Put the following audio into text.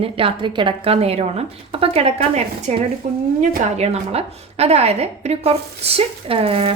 രാത്രി കിടക്കാൻ നേരമാണ്. അപ്പോൾ കിടക്കാൻ നേരത്തെ ചെയ്യുന്ന ഒരു കുഞ്ഞു കാര്യമാണ് നമ്മൾ, അതായത് ഒരു കുറച്ച്